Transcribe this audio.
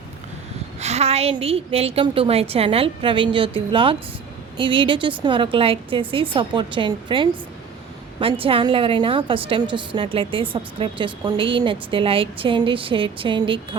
Hi అండి, welcome to my channel Praveen Jyothi vlogs. ఈ video చూసిన వారు ఒక లైక్ చేసి సపోర్ట్ చేయండి ఫ్రెండ్స్. మన ఛానల్ ఎవరైనా ఫస్ట్ టైం చూస్తున్నట్లయితే సబ్స్క్రైబ్ చేసుకోండి. నచ్చితే లైక్ చేయండి, షేర్ చేయండి.